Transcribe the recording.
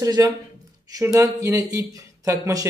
Şuradan yine ip takma.